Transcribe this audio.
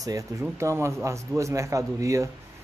Certo, juntamos as duas mercadorias.